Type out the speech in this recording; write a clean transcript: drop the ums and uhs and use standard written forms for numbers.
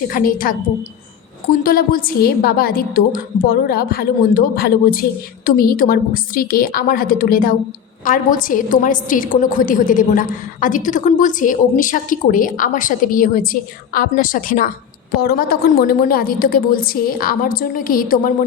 সেখানেই থাকবো। কুন্তলা বলছে, বাবা আদিত্য, বড়রা ভালো মন্দ ভালো বোঝে, তুমি তোমার স্ত্রীকে আমার হাতে তুলে দাও। আর বলছে, তোমার স্ত্রীর কোনো ক্ষতি হতে দেব না। আদিত্য তখন বলছে, অগ্নিসাক্ষী করে আমার সাথে বিয়ে হয়েছে, আপনার সাথে না। পরমা তখন মনে মনে আদিত্যকে বলছে, আমার জন্য কি তোমার মনে